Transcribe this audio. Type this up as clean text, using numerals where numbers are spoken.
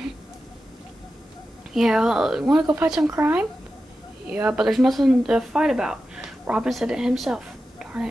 Yeah, want to go fight some crime? Yeah, but there's nothing to fight about. Robin said it himself. Darn it.